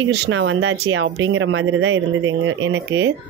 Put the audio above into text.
கிருஷ்ணா வந்தாச்சு அப்படிங்கிற மாதிரி தான் இருந்தது எனக்கு.